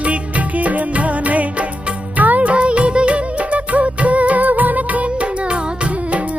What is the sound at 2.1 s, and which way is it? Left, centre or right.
Music of bollywood, right.